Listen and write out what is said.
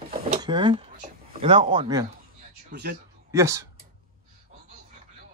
Okay. And now on, yeah. Reset? Yes.